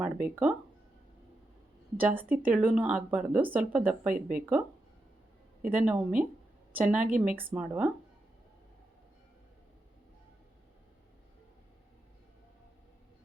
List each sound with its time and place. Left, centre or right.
0.0 s speech: centre
2.0 s speech: centre
5.7 s speech: centre
7.0 s speech: right
7.5 s speech: centre